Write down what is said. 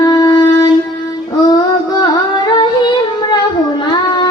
ও গো রহিম Rahman.